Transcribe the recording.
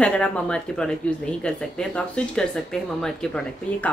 अगर आप मामाअर्थ के प्रोडक्ट यूज़ नहीं कर सकते हैं तो आप स्विच कर सकते हैं मामाअर्थ के प्रोडक्ट पे। ये।